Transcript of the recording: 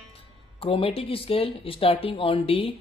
Chromatic scale starting on D.